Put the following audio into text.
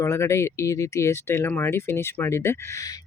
ಒಳಗಡೆ ಈ ರೀತಿ ಹೇರ್ ಸ್ಟೈಲ್ನ ಮಾಡಿ ಫಿನಿಶ್ ಮಾಡಿದ್ದೆ.